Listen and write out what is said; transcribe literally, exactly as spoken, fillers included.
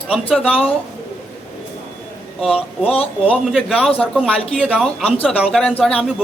आमचो गांव अ, हो हो म्हणजे गांव सारको मालकी गांव आमचो गांवकारांचो आनी आमी.